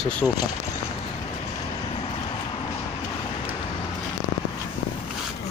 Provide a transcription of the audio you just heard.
Все сухо.